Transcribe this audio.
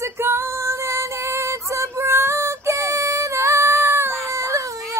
A cold and it's a broken hallelujah.